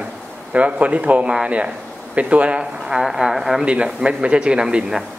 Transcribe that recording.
แต่ว่าคนที่โทรมาเนี่ย เป็นตัว น้ำดินไม่ใช่ชื่อน้ำดินนะ